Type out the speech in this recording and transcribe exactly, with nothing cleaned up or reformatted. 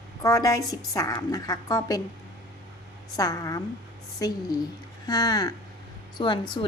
ก็ได้ สิบสาม นะคะ ก็เป็น สาม สี่ ห้า ส่วนสูตร